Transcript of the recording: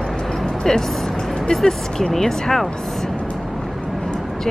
This is the skinniest house.